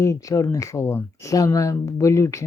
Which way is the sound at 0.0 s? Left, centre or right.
Left.